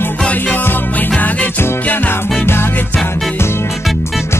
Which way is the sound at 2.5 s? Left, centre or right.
Left.